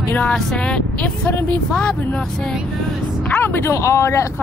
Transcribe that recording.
You know what I'm saying? It finna be vibing, you know what I'm saying? I don't be doing all that.